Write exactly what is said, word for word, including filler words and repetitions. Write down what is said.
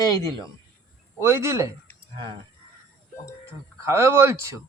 এই দিলাম। ওই দিলে? হ্যাঁ। ও, তুমি খাবে বলছো?